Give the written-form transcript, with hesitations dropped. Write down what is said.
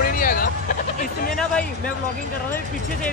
नहीं आएगा। इसने ना भाई, मैं व्लॉगिंग कर रहा था, पीछे से।